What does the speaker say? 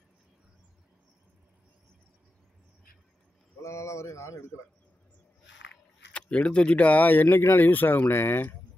இவ்வளோ நாளாக வரையும் நானும் எடுக்கலை. எடுத்து வச்சுட்டா என்றைக்குனாலும் யூஸ் ஆகும்ண்ணே.